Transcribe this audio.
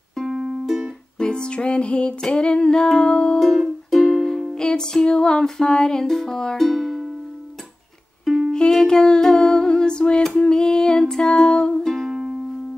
With strength he didn't know, it's you I'm fighting for. He can lose with me in tow.